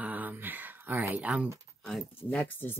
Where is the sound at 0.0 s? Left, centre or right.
Right.